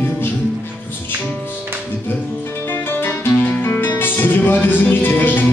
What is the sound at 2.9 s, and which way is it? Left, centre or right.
Music, left.